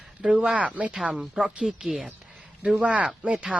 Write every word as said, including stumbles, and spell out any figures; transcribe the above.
หรือว่าไม่ทำเพราะขี้เกียจหรือว่าไม่ท